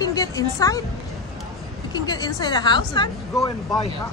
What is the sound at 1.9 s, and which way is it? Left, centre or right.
A woman's voice, centre.